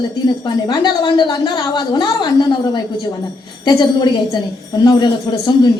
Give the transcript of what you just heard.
तीनच पाने, भांड्याला भांडं लागणार, आवाज होणार, भांडणं नवरा बायकोचे होणार, त्याच्यात लोड घ्यायचा नाही. पण नवऱ्याला थोडं समजून.